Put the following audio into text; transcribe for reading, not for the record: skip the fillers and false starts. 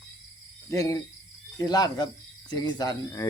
เลี้ยงอีล้านครับเสียงอีสาน